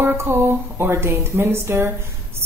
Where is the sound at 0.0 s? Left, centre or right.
Right.